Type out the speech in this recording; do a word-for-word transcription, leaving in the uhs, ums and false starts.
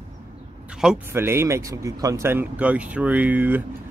Hopefully make some good content, go through.